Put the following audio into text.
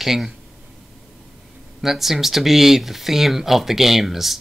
King. That seems to be the theme of the game, is